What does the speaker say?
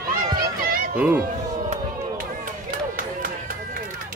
Ooh.